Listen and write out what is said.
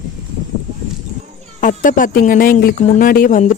அத்தை பார்த்தீங்கன்னா எங்களுக்கு முன்னாடியே வந்து.